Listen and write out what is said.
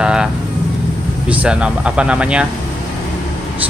Bisa apa namanya?